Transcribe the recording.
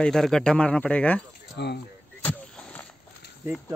इधर गड्ढा मारना पड़ेगा। हाँ।